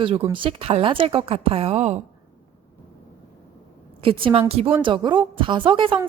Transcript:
조금씩 달라질 것 같아요. 그치만 기본적으로 자석의